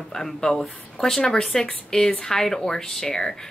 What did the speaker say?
I'm both. Question number 6 is hide or share.